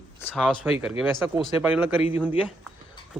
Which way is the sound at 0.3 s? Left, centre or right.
Centre.